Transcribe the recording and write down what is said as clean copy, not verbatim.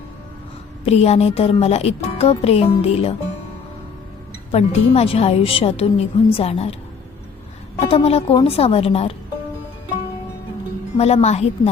प्रियाने तर मला इतकं प्रेम दिलं, पण ती माझ्या आयुष्यातून निघून जाणार. आता मला कोण सावरणार? मला माहीत नाही.